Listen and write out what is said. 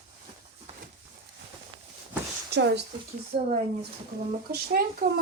Ще ось такі зелені з боковими кишеньками.